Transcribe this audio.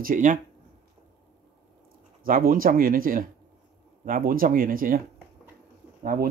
Chị nhé. Giá 400.000 đấy chị này. Giá 400.000 đấy chị nhé. Giá 4.